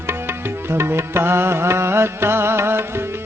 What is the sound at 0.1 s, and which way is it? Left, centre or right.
Music, right.